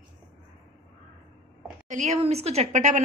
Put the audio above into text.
चलिए अब हम इसको चटपटा बना।